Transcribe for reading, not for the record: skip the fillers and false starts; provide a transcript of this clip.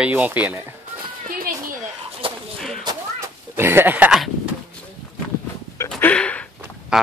You won't be in it. You make me in it. I said.